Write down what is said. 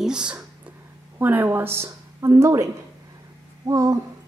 When I was unloading. Well,